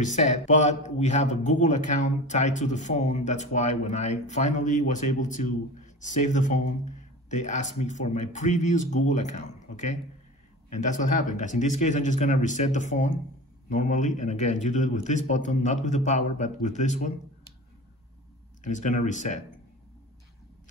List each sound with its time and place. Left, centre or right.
0.0 s a man's voice: centre
18.6 s a man's voice: left